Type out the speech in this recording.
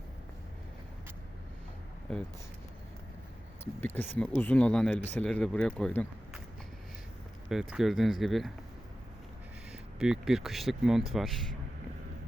Evet. Bir kısmı uzun olan elbiseleri de buraya koydum. Evet, gördüğünüz gibi büyük bir kışlık mont var.